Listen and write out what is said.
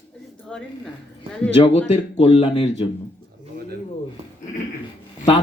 ধরেন না। জগতের কল্যাণের জন্য।